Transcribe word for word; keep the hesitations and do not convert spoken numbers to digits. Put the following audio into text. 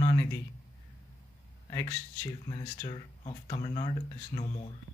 Karunanidhi, ex-Chief Minister of Tamil Nadu, is no more.